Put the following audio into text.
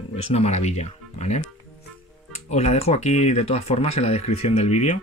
Es una maravilla, ¿vale? Os la dejo aquí de todas formas en la descripción del vídeo.